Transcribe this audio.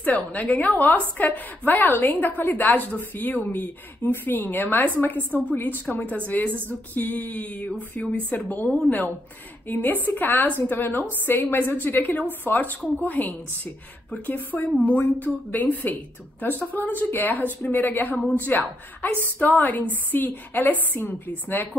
Né? Ganhar o Oscar vai além da qualidade do filme, enfim, é mais uma questão política muitas vezes do que o filme ser bom ou não. E nesse caso, então, eu não sei, mas eu diria que ele é um forte concorrente, porque foi muito bem feito. Então, a gente tá falando de guerra, de Primeira Guerra Mundial. A história em si, ela é simples, né?